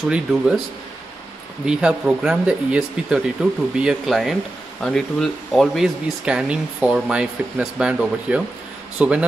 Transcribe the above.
Actually do is, we have programmed the ESP32 to be a client, and it will always be scanning for my fitness band over here. So